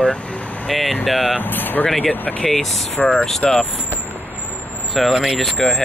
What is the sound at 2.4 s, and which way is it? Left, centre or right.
Speech, centre.